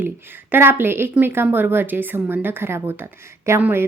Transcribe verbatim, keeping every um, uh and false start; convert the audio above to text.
तर आपले एकमेकांबरोबरचे संबंध खराब होतात. त्यामुळे.